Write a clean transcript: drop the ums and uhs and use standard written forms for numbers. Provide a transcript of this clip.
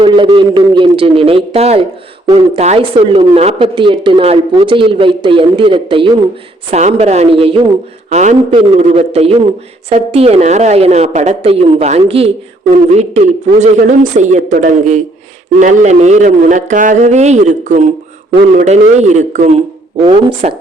கொள்ள வேண்டும் என்று நினைத்தால் உன் தாய் சொல்லும் 48 நாள் பூஜையில் வைத்த யந்திரத்தையும் சாம்பிராணியையும் ஆண் பெண் உருவத்தையும் சத்திய நாராயணா படத்தையும் வாங்கி உன் வீட்டில் பூஜைகளும் செய்யத் தொடங்கு. நல்ல நேரம் உனக்காகவே இருக்கும், உன்னுடனே இருக்கும். ஓம்.